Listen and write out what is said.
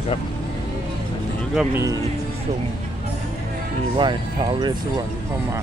ครับ อันนี้ก็มีซุ้ม มีไหว้ท้าวเวสสุวรรณเข้ามา